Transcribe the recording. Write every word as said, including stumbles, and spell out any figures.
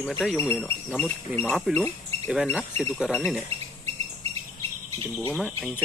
යොමු වෙනවා. නමුත් මේ මාපිලුන් එවැන්නක් සිදු කරන්නේ නැහැ. ඉතින් බොහොම අහිංසක.